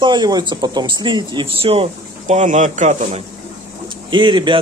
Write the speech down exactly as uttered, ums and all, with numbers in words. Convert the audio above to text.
Настаивается, потом слить, и все по накатанной. И, ребят,